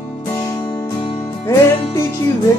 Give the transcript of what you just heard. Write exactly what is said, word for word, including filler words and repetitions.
And teach you.